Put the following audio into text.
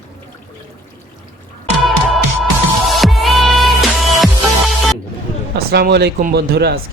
আসসালামু আলাইকুম বন্ধুরা, আজকে।